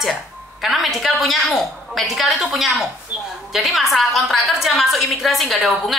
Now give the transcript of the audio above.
Karena medical punyamu, medical itu punyamu. Jadi masalah kontrak kerja masuk imigrasi nggak ada hubungan.